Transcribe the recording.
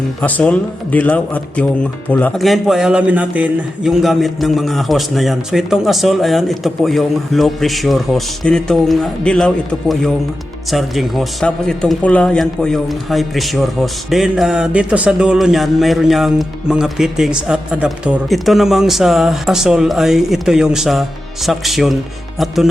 Asul, dilaw at yung pula. At ngayon po ay alamin natin yung gamit ng mga hose na yan. So itong asul, ayan, ito po yung low pressure hose. Then itong dilaw, ito po yung charging hose. Tapos itong pula, yan po yung high pressure hose. Then dito sa dulo niyan, mayroon niyang mga fittings at adapter. Ito namang sa asul ay ito yung sa suction at ito.